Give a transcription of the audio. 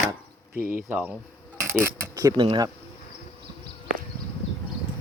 PE 2อีกคลิปหนึ่งนะครับ